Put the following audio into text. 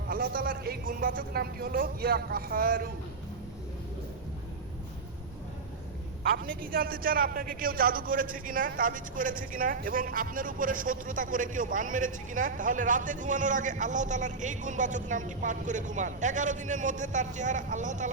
আল্লাহ তাআলার এই গুণবাচক নামটি হলো ইয়া কাহারু। আপনি কি জানতে চান আপনাকে কেউ জাদু করেছে কিনা, তাবিজ করেছে কিনা এবং আপনার উপরে শত্রুতা করে কেউ বান মেরেছে কিনা? তাহলে রাতে ঘুমানোর আগে আল্লাহ তাআলার এই গুণবাচক নামটি পাঠ করে ঘুমান। 11 দিনের মধ্যে তার চেহারা আল্লাহ তাআলা।